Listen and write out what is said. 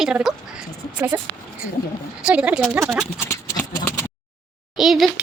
ಈ ಥರ ಬರಬೇಕು ಸ್ಲೈಸಸ್. ಸೊ ಇದಕ್ಕೆ.